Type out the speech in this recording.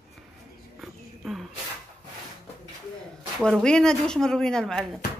وروينه دي واش من روينه المعلم.